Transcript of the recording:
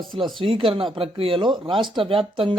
స్వీకరణ ప్రక్రియలో రాష్ట్ర వ్యాప్తంగా.